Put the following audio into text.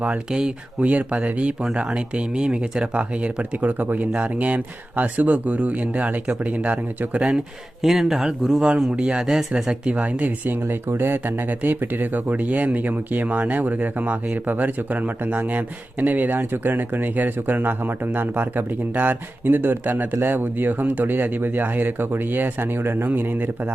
வாழ்க்கை, உயர் பதவி போன்ற அனைத்தையுமே மிகச்சிறப்பாக ஏற்படுத்தி கொடுக்க போகின்றாருங்க. அசுப குரு என்று அழைக்கப்படுகின்றாருங்க சுக்கிரன். ஏனென்றால் குருவால் முடியாத சில சக்தி வாய்ந்த விஷயங்களை கூட தன்னகத்தே பெற்றிருக்கக்கூடிய மிக முக்கியமான ஒரு கிரகமாக இருப்பவர் சுக்கிரன் மட்டும்தாங்க. எனவேதான் சுக்கிரனுக்கு நிகர் சுக்கிரனாக மட்டும்தான் பார்க்கப்படுகின்றார். இந்த ஒரு தருணத்தில் உத்தியோகம் தொழில் அதிபதியாக இருக்கக்கூடிய சனியுடனும் இணைந்திருப்பதால்.